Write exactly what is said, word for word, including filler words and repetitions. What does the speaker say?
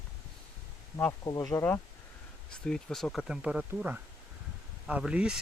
Навколо жара, стоїть висока температура, а в лісі.